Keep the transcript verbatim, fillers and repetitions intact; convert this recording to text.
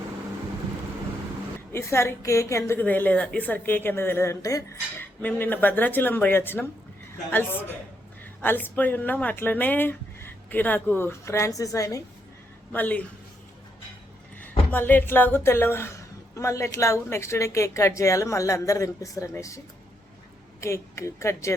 ఈసారి కేక్ ఎందుకు తేలేదా ఈసారి కేక్ ఎందుకు తేలేదంటే మేము నిన్న భద్రాచలం పోయి వచ్చినాం. అలసి అలసిపోయి ఉన్నాం. అట్లనే కి- నాకు ట్రాన్సిస్ అయినాయి. మళ్ళీ మళ్ళీ ఎట్లాగో తెల్ల మళ్ళీ ఎట్లాగో next day cake cut చేయాలి, మళ్ళీ అందరు తినిపిస్తారు అనేసి కేక్ కట్ చే.